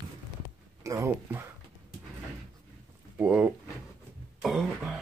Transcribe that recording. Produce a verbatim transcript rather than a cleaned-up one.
No. Whoa. Oh.